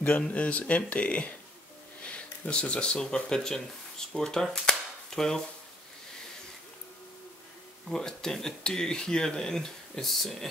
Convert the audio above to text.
Gun is empty. This is a Silver Pigeon Sporter 12. What I tend to do here then is